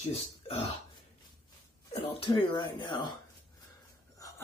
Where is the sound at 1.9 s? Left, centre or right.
Centre.